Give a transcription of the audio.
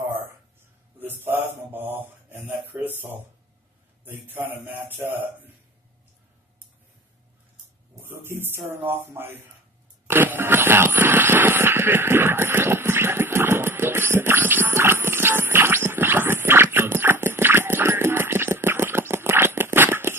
This plasma ball and that crystal, they kind of match up. Who keeps turning off my...